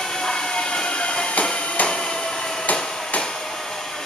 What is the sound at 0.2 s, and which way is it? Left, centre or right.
Train, left.